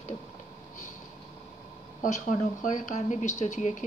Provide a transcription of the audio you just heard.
بود. حاج خانم‌های قرن 21.